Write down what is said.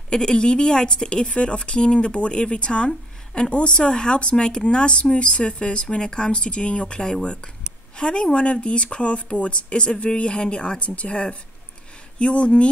It alleviates the effort of cleaning the board every time and also helps make a nice smooth surface when it comes to doing your clay work. Having one of these Kraftboards is a very handy item to have. You will need